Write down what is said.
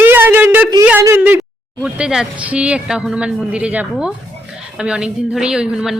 কি আনন্দ, কি আনন্দ। ঘুরতে যাচ্ছি, একটা হনুমান মন্দিরে যাব। আমি অনেকদিন ধরেই ওই হনুমান।